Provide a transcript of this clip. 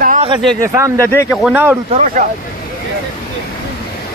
هغه ځای کې سم د دې کې خو نه اړو، ته راشه.